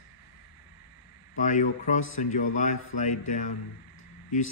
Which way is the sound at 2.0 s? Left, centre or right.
Left.